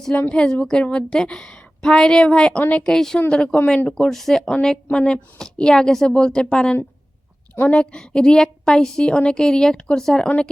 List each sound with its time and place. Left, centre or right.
0.3 s a woman's voice: centre
2.8 s a woman's voice: centre